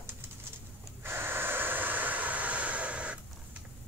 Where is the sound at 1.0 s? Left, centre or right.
Right.